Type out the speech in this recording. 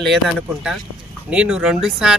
లేదనుకుంటా. నేను 2 సార్లు.